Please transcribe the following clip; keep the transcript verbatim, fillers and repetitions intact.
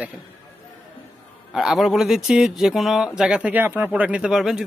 দেখেন, আর আবার বলে দিচ্ছি, যে কোনো জায়গা থেকে আপনার প্রোডাক্ট নিতে পারবেন।